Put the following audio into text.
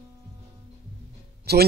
So when